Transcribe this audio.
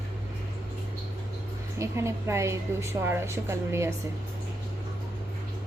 এখানে প্রায় 200-250 ক্যালোরি আছে।